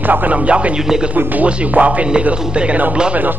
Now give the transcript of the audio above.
Talking, I'm yawking you niggas with bullshit walking, niggas who thinking I'm bluffing. I'm